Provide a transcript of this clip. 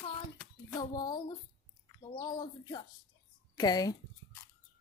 Called the Wall of Justice. Okay.